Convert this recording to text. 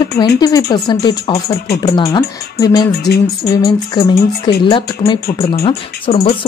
25% offer போட்டிருந்தாங்க. Women's jeans, விமென்ஸ்க்கு, மென்ஸ்க்கு எல்லாத்துக்குமே போட்டிருந்தாங்க. ஸோ ரொம்ப.